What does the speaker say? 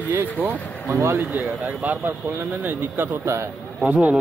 ये इसको मंगवा लीजिएगा, ताकि बार बार खोलने में नहीं दिक्कत होता है।